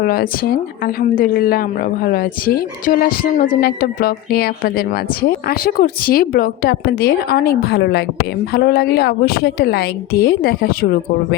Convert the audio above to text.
ভালো আছেন। আলহামদুলিল্লাহ আমরাও ভালো আছি। চলে আসলাম নতুন একটা ব্লগ নিয়ে আপনাদের মাঝে। আশা করছি ব্লগটা আপনাদের অনেক ভালো লাগবে। ভালো লাগলে অবশ্যই একটা লাইক দিয়ে দেখা শুরু করবে।